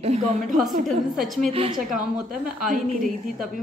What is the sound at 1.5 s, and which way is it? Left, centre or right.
Speech, right.